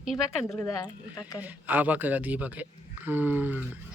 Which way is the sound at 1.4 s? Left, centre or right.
Centre.